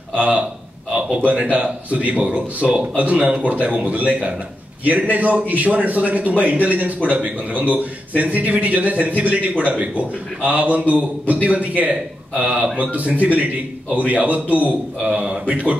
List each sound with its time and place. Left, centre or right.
0.1 s a man's voice: right
1.5 s a man's voice: right
15.0 s speech: right